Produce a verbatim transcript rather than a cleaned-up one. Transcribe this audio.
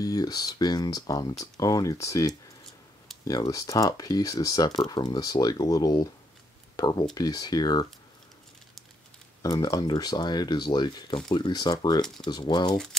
Spins on its own. You'd see, you know, this top piece is separate from this like little purple piece here, and then the underside is like completely separate as well.